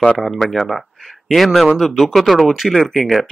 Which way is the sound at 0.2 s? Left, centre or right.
Centre.